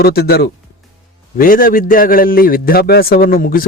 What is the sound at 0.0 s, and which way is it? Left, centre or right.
A man's voice, left.